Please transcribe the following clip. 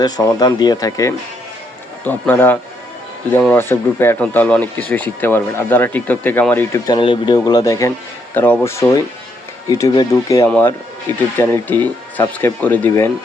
সমাধান দিয়ে থাকে। তো আপনারা যদি আমার হোয়াটসঅ্যাপ গ্রুপে অ্যাড হন তাহলে অনেক কিছুই শিখতে পারবেন। আর যারা টিকটক থেকে আমার ইউটিউব চ্যানেলের ভিডিওগুলো দেখেন তারা অবশ্যই ইউটিউবে ঢুকে আমার ইউটিউব চ্যানেলটি সাবস্ক্রাইব করে দিবেন।